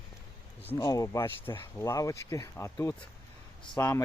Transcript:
Знову бачите лавочки, а тут саме.